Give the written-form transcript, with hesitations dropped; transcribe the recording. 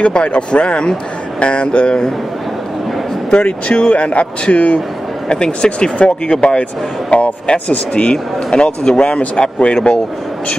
Gigabyte of RAM and 32 and up to, I think, 64 gigabytes of SSD, and also the RAM is upgradable to